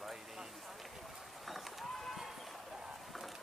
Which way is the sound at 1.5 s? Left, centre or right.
Centre.